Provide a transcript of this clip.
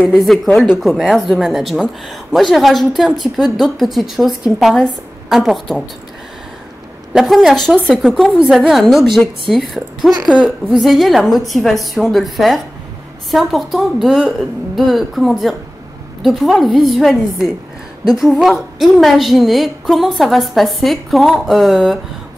Les écoles de commerce, de management. Moi, j'ai rajouté un petit peu d'autres petites choses qui me paraissent importantes. La première chose, c'est que quand vous avez un objectif, pour que vous ayez la motivation de le faire, c'est important de pouvoir le visualiser, de pouvoir imaginer comment ça va se passer quand